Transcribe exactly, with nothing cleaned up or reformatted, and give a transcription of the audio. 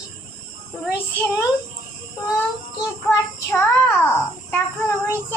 বলছে, কি করছো? তখন বলছে।